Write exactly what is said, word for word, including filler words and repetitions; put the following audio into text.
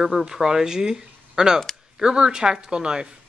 Gerber Prodigy, or no, Gerber Tactical Knife.